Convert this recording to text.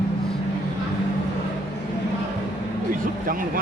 อุ้ยสุดจังลูก